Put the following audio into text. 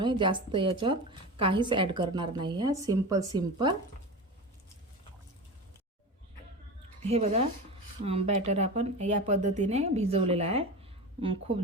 जास्त याच्यात काहीच ॲड करणार नाही आहे, सिम्पल सिम्पल. हे बघा, बॅटर आपण या पद्धतीने भिजवलेलं आहे. खूप.